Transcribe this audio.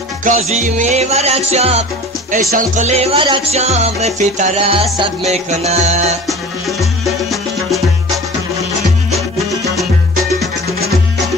کاظمی ورکشاپ ایشان قلی ورکشاپ فیتر سب می‌کنه.